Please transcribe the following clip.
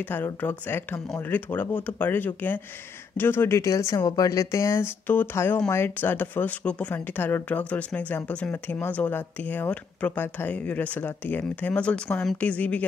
Thyroid drugs act हम already थोड़ा बहुत तो पढ़ चुके हैं, जो थोड़ी डिटेल्स हैं वो पढ़ लेते हैं। तो thioamides are the first group of anti thyroid drugs और इसमें एग्जांपल्स में मेथिमाजोल आती है और प्रोपाइलथायोयूरेसिल आती है। मेथिमाजोल जिसको MTZ भी।